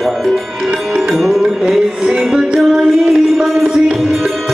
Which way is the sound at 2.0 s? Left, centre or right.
Centre.